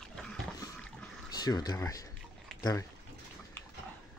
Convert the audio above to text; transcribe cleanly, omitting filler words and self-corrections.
Все, давай. Давай.